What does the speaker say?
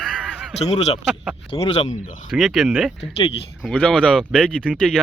등으로 잡지. 등으로 잡는다. 등에 깼네? 등깨기. 오자마자 메기 등깨기.